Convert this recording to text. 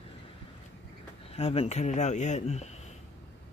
I haven't cut it out yet.